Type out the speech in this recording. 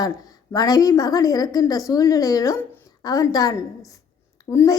மனைவி மகன் இருக்கின்ற சூழ்நிலையிலும் அவன் தான் உண்மை.